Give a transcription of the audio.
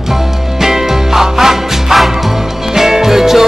Ha ha ha.